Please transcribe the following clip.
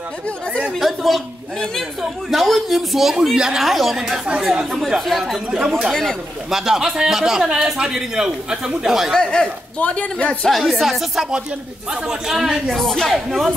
Na wonim sɛ ɔmo wia na ha yɛ ɔmo dea. Madam, madam. Bɔɔdeɛ no mɛ. Yisa sesa bɔɔdeɛ no bi.